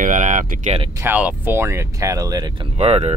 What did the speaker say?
You're gonna have to get a California catalytic converter.